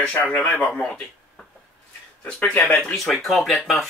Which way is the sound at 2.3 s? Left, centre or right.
Left.